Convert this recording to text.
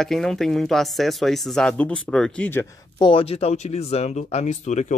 Quem não tem muito acesso a esses adubos para orquídea, pode estar utilizando a mistura que eu